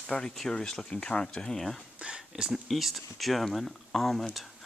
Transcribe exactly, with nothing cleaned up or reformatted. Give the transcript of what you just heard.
Very curious looking character here is an East German armoured.